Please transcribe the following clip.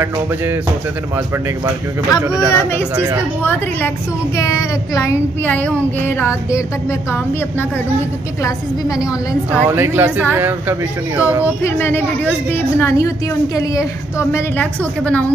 9 बजे सोते थे नमाज पढ़ने के बाद, क्योंकि बच्चों ने जाना। मैं इस चीज़ पे बहुत रिलैक्स हो गया, क्लाइंट भी आए होंगे, रात देर तक मैं काम भी अपना कर दूंगी, क्योंकि क्लासेस भी मैंने ऑनलाइन स्टार्ट की ऑनलाइन क्लासेस जो है उनका भी इशू नहीं होगा। तो वो फिर मैंने वीडियोस भी बनानी होती है उनके लिए, तो अब मैं रिलैक्स होकर बनाऊँगी।